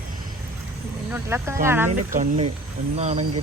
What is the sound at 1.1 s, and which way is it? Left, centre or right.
Speech, centre.